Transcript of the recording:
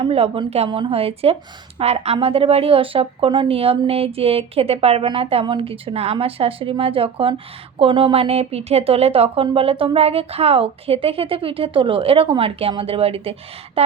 লবণ কেমন হয়েছে। আর আমাদের বাড়ি ওসব কোনো নিয়ম নেই যে খেতে পারবে না, তেমন কিছু না। আমার শাশুড়ি মা যখন কোনো মানে পিঠে তোলে তখন বলে তোমরা আগে খাও, খেতে খেতে পিঠে তোলো, এরকম আর কি আমাদের বাড়িতে।